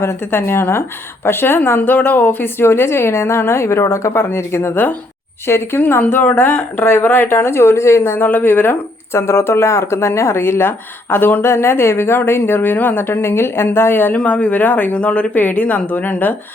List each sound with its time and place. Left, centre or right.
0.0 s a woman's voice: left
9.1 s a woman's voice: left
11.4 s a woman's voice: left
14.2 s speech: centre